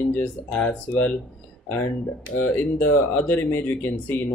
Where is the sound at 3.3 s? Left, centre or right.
Left.